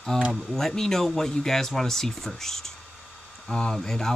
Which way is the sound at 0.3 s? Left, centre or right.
Centre.